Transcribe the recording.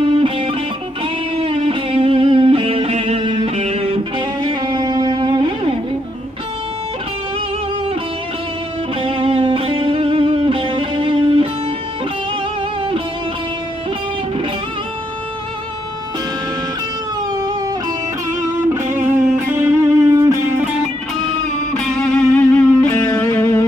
(no speech)